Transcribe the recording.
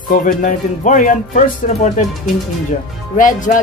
COVID-19 variant first reported in India. Red drug.